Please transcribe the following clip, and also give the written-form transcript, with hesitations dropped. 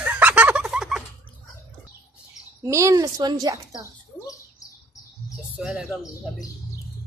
مين نسونجي أكتر؟ السؤال هذا الغبي.